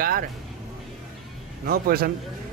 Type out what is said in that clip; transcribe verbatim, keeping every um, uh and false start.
No, pues.